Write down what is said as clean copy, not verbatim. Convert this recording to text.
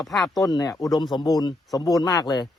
ภาพต้นเนี่ยอุดมสมบูรณ์สมบูรณ์มากเลย